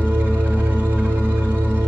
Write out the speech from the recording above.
(no speech)